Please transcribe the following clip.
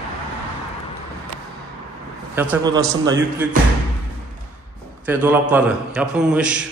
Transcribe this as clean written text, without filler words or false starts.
Yatak odasında yüklük ve dolapları yapılmış.